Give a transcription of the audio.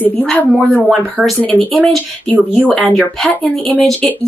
If you have more than one person in the image, if you have you and your pet in the image, it